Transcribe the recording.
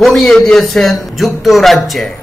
কমিয়ে দিয়েছেন যুক্তরাজ্যে।